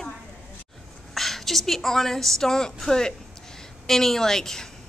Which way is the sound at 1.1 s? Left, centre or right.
Centre.